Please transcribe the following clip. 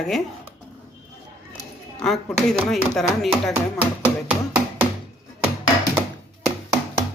ಹಾಗೆ ಹಾಕ್ಬಿಟ್ಟು ಇದನ್ನು ಈ ಥರ ನೀಟಾಗಿ ಮಾಡ್ಕೋಬೇಕು.